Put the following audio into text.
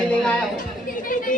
લઈને આવ્યો.